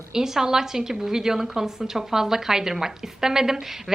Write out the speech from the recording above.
İnşallah, çünkü bu videonun konusunu çok fazla kaydırmak istemedim. Ve